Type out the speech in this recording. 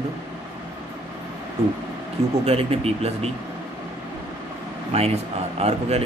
तो 2, क्यू को क्या लिखते हैं P plus D minus R, R को क्या लिखते